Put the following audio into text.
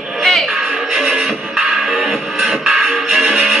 Hey.